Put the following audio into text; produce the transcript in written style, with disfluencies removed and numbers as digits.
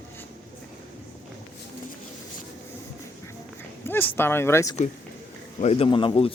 І з Староєврейської вийдемо на вулицю.